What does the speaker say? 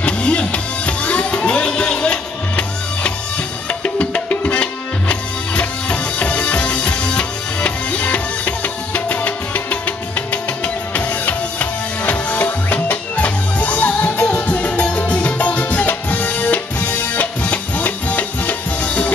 Iya. Goyang, goyang, goyang.